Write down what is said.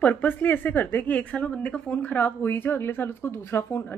Purposely ऐसे करते हैं कि एक साल में बंदे का फ़ोन ख़राब हो ही जाए, अगले साल उसको दूसरा फ़ोन।